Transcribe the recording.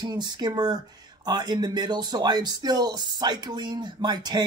Skimmer in the middle. So I am still cycling my tank.